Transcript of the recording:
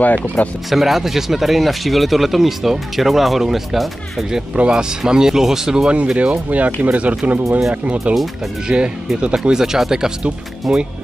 Jako prase. Jsem rád, že jsme tady navštívili tohleto místo, čirou náhodou dneska, takže pro vás mám dlouho slibovaný video o nějakém rezortu nebo o nějakém hotelu, takže je to takový začátek a vstup můj.